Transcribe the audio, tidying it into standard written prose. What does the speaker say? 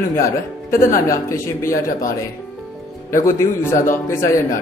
လူများအတွက်ပြဿနာများဖြေရှင်းပေးရတတ်ပါတယ်။လွယ်ကူသည်ဟုယူဆသောကိစ္စရပ်များ။